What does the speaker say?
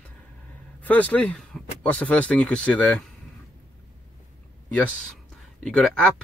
Firstly, what's the first thing you could see there? Yes, you got an app.